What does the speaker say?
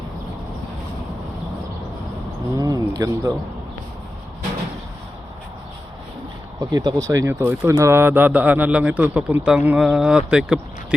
Ganda oh. Pakita ko sa inyo to. Ito, nadadaanan lang ito papuntang.